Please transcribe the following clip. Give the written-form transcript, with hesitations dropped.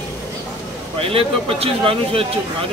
पहले तो 25 भानु।